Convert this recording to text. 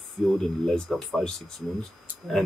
Filled in less than 5-6 months. And